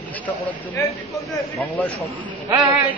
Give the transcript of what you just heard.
প্রতিষ্ঠা করার জন্য বাংলায়।